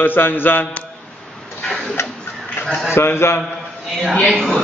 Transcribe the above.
33，33。